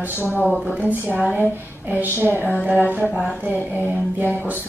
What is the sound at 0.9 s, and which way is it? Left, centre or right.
A woman's voice, right.